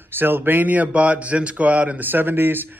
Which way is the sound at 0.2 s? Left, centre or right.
Right.